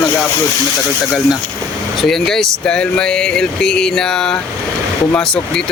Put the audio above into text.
Nag-upload, matagal-tagal na. So yan guys, dahil may LPA na pumasok dito.